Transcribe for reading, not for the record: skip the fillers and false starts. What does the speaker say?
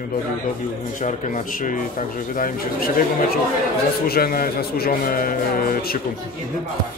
Dobił siarkę na 3, także wydaje mi się, że w przebiegu meczu zasłużone 3 punkty.